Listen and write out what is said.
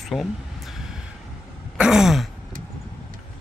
So'm.